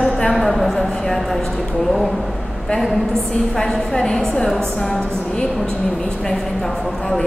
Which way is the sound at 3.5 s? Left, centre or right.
Centre.